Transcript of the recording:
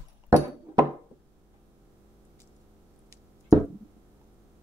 (no speech)